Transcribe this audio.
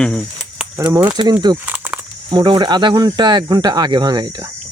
মানে মনে হচ্ছে কিন্তু মোটামুটি আধা ঘন্টা 1 ঘন্টা আগে ভাঙা এটা।